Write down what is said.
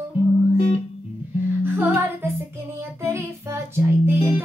ہور دس کنیاں تعریفاں چاہیدی۔